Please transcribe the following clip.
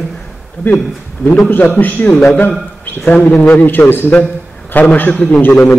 Tabii 1960'lı yıllarda işte fen bilimleri içerisinde karmaşıklık incelemeleri